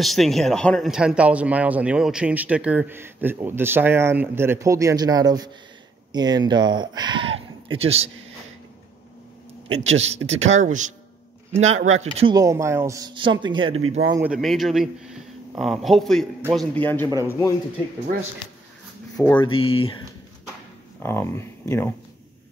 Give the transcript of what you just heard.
This thing had 110,000 miles on the oil change sticker, the Scion that I pulled the engine out of, and the car was not wrecked with too low miles. Something had to be wrong with it majorly. Hopefully it wasn't the engine, but I was willing to take the risk for the, you know,